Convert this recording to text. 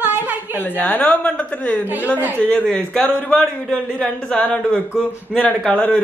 അല്ല, ഞാനോ മണ്ടത്തരം ചെയ്തു, നിങ്ങളൊന്നും ചെയ്യത് ഗൈസ്. കാരണം ഒരുപാട് വീഡിയോ ഉണ്ട്, ഈ രണ്ട് സാധനം കൊണ്ട് വെക്കും, ഇങ്ങനെ കളർ.